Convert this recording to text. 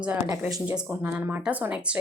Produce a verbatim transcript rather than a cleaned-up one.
Decoration చేసుకుంటున్నాను అనమాట. So next.